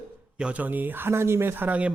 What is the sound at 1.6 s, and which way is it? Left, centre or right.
Speech, right.